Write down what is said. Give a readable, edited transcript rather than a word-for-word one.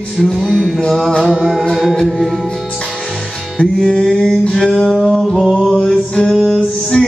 Tonight, the angel voices sing.